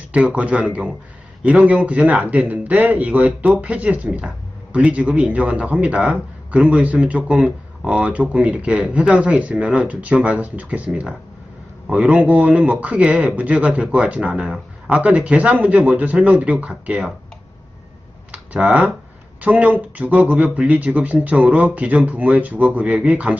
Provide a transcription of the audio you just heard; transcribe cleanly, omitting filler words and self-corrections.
주택에 거주하는 경우, 이런 경우 그전에 안 됐는데 이거에 또 폐지했습니다. 분리지급이 인정한다고 합니다. 그런 분 있으면 조금 이렇게 해당사항 있으면은 좀 지원받았으면 좋겠습니다. 이런 거는 뭐 크게 문제가 될 것 같지는 않아요. 아까 이제 계산 문제 먼저 설명드리고 갈게요. 자, 청년 주거급여 분리지급 신청으로 기존 부모의 주거급여비 감소.